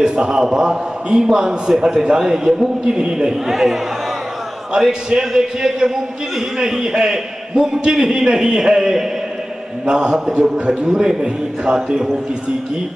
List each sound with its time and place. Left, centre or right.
0.0 s a man's voice: right
3.4 s a man's voice: centre
4.7 s a man's voice: centre